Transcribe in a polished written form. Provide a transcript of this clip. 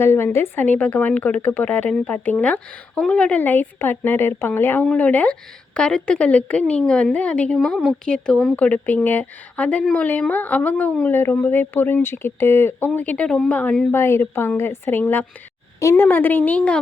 வந்து சனி பகவான் கொடுக்க போகிறாருன்னு பார்த்தீங்கன்னா, உங்களோட லைஃப் பார்ட்னர் இருப்பாங்களே, அவங்களோட கருத்துக்களுக்கு நீங்கள் வந்து அதிகமாக முக்கியத்துவம் கொடுப்பீங்க. அதன் மூலயமா அவங்க உங்களை ரொம்பவே புரிஞ்சுக்கிட்டு உங்ககிட்ட ரொம்ப அன்பாக இருப்பாங்க. சரிங்களா? இந்த மாதிரி நீங்கள்.